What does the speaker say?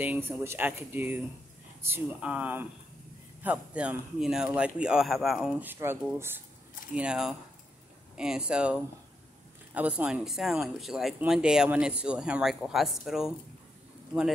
Things in which I could do to help them, you know, like we all have our own struggles, you know, and so I was learning sign language. Like one day I went into a Henrico hospital. One of